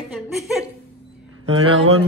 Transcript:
And I got one.